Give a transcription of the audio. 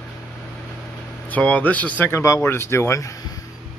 So while this is thinking about what it's doing,